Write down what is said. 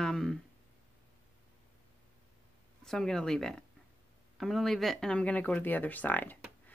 So I'm going to leave it. I'm going to leave it, and I'm going to go to the other side.